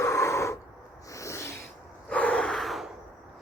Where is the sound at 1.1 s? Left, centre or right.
Left.